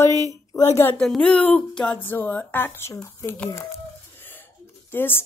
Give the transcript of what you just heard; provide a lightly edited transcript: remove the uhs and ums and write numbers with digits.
I got the new Godzilla action figure. This